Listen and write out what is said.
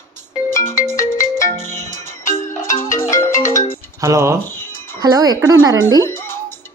Hello. Hello, ఎక్కడున్నారండి?